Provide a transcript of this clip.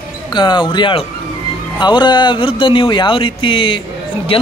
ಹುರಿಯಾಳು ಅವರ ವಿರುದ್ಧ ನೀವು ಯಾವ ರೀತಿ.